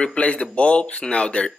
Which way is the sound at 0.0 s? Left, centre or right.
Left.